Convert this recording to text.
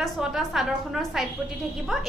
ছটা চাদৰখনৰ চাইড পটি থাকিব।